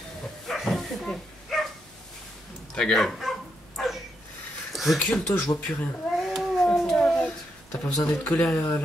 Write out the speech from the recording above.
Ta gueule. Recule, toi, je vois plus rien. T'as pas besoin d'être collé à